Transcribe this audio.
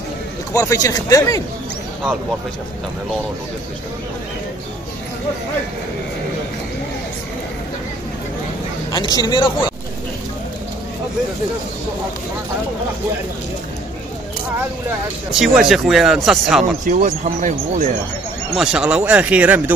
الكبار فايتين خدامين؟ الكبار فايتين خدامين، l'orange ديال فايتين. عندك شي نميره أخويا؟ تيواش أخويا نص حامر. تيواش محمرين في volière. ما شاء الله. وأخيرا بداو.